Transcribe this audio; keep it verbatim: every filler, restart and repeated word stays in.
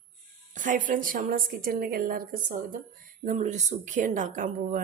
Hi friends, Shamla's കിച്ചണിലേക്ക് എല്ലാവർക്കും സ്വാഗതം. നമ്മളൊരു സുഖിയ ഉണ്ടാക്കാൻ പോവുകയാണ്.